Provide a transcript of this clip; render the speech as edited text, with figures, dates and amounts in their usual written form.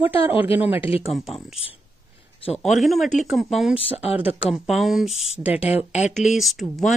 What are organometallic compounds? So organometallic compounds are the compounds that have at least one